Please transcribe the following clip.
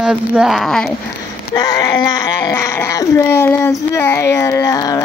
Bye.